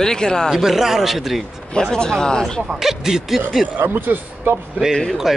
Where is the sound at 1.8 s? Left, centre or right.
Centre.